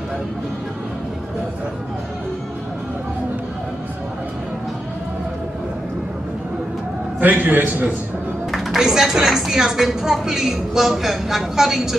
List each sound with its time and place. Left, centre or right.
7.2 s a man's voice: right
8.5 s music: centre
8.7 s speech: centre